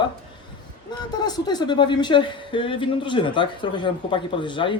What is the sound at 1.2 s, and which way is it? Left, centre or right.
A woman's voice, centre.